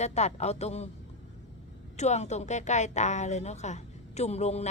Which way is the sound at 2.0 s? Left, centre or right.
Left.